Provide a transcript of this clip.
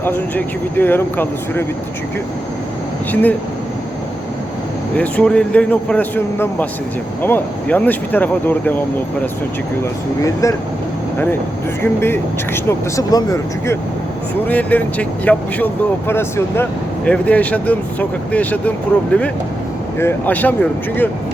Az önceki video yarım kaldı. Süre bitti çünkü. Şimdi Suriyelilerin operasyonundan bahsedeceğim. Ama yanlış bir tarafa doğru devamlı operasyon çekiyorlar Suriyeliler. Hani düzgün bir çıkış noktası bulamıyorum. Çünkü Suriyelilerin yapmış olduğu operasyonda evde yaşadığım, sokakta yaşadığım problemi aşamıyorum. Çünkü